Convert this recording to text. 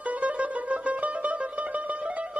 (no speech)